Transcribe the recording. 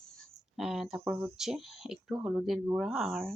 তারপর হচ্ছে একটু হলুদের গুঁড়া আর।